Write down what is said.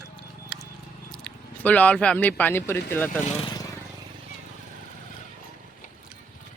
Full all family panipuri ತಿಲ್ಲತ್ತನು.